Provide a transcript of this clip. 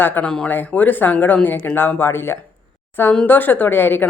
ആക്കണം മോളെ. ഒരു സങ്കടവും നിനക്കുണ്ടാവാൻ പാടില്ല. സന്തോഷത്തോടെ ആയിരിക്കണം.